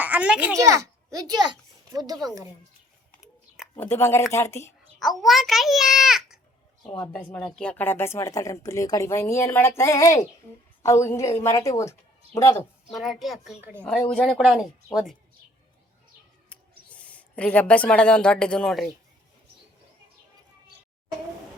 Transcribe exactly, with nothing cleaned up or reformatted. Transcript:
ವಿಜಯ ವಿಜಯ ಮುದ್ದು ಬಂಗಾರ. ಮುದ್ದು ಬಂಗಾರ ಐತೆ ಹಾಡ್ತಿ. ಅವ್ವ ಕೈಯ. ಹ್ಞೂ, ಅಭ್ಯಾಸ ಮಾಡಕ್ಕೆ ಆ ಕಡೆ ಅಭ್ಯಾಸ ಮಾಡ್ತಾಳ್ರಿ ಪಿಲ್ಲಿ ಈ ಕಡೆ ಬೈ. ನೀ ಏನು ಮಾಡತ್ತ? ಏಯ್, ಅವು ಇಂಗ್ಲಿ ಮರಾಠಿ ಓದು ಬಿಡೋದು. ಮರಾಠಿ ಅಕ್ಕನ ಕಡೆ. ಅಯ್ಯ, ಉಜಾಣಿ ಕೊಡವನಿಗೆ ಓದ್ಲಿ. ಈಗ ಅಭ್ಯಾಸ ಮಾಡೋದು ಒಂದು ದೊಡ್ಡದು ನೋಡ್ರಿ.